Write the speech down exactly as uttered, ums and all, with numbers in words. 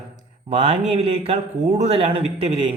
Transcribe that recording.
വാങ്ങിയ വിലയേക്കാൾ കൂടുതലാണ് വിറ്റ വിലയെങ്കിൽ.